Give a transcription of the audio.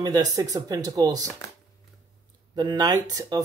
Me the Six of Pentacles, the Knight of